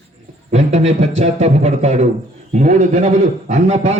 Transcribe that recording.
వెంటనే పశ్చాత్తాపపడతాడు. 3 దినములు అన్నపాన.